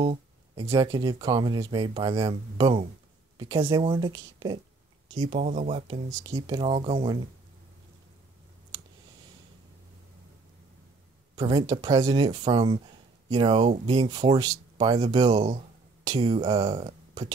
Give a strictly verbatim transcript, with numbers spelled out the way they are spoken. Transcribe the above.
Executive comment is made by them. Boom. Because they wanted to keep it. Keep all the weapons. Keep it all going. Prevent the president from, you know, being forced by the bill to uh, protect.